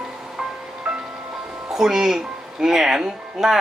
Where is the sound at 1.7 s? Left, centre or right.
Centre.